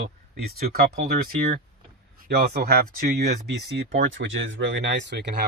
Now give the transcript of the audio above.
These two cup holders here. You also have two USB-C ports, which is really nice, so you can have